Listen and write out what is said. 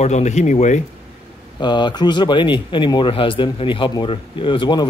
On the Himiway Cruiser, but any motor has them, any hub motor. It was one of